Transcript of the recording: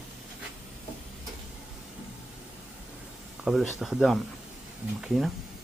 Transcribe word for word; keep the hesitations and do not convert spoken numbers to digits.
قبل استخدام الماكينة.